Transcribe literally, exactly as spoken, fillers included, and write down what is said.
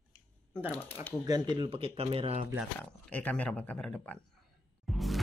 Bentar bang, aku ganti dulu pakai kamera belakang. Eh kamera bang, kamera depan.